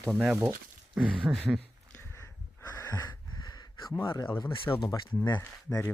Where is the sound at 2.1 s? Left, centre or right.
Left.